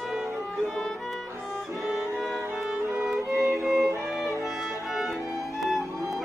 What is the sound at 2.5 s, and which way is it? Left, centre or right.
Music, centre.